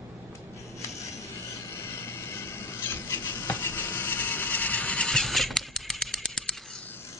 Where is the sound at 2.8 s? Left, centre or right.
Left; by 6.5 s centre.